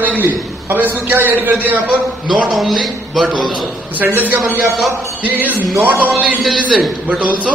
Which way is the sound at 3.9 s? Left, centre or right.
Right.